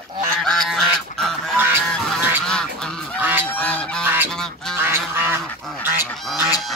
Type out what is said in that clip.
(no speech)